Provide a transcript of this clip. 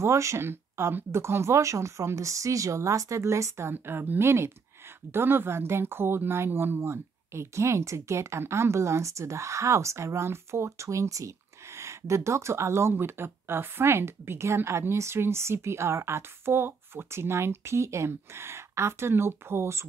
The convulsion from the seizure lasted less than a minute. Donovan then called 911 again to get an ambulance to the house around 4:20. The doctor, along with a friend, began administering CPR at 4:49 p.m. after no pulse.